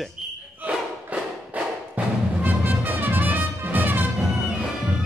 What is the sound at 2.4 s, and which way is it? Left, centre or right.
Music, right.